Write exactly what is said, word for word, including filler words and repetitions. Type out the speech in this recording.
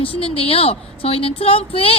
계시는데요. 저희는 트럼프의